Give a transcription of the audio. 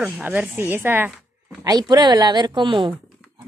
A ver si esa, ahí pruébela, a ver cómo.